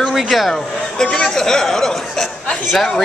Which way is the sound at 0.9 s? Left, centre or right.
Centre.